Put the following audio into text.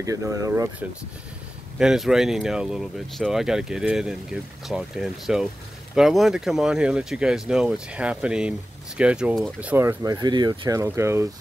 I get no interruptions. And it's raining now a little bit, so I got to get in and get clocked in. But I wanted to come on here and let you guys know what's happening, schedule as far as my video channel goes.